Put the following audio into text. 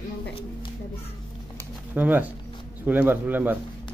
Nyampe habis. 19. 10 lembar, 10 lembar.